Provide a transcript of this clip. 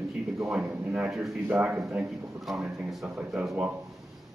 Keep it going and add your feedback and thank people for commenting and stuff like that as well.